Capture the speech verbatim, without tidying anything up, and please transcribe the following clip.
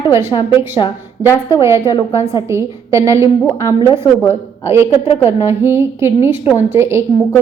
वर्षांपेक्षा जास्त वयाच्या लोकांसाठी त्यांना लिंबू आम्लसोबत एकत्र करणं ही किडनी स्टोनचे एक मुक.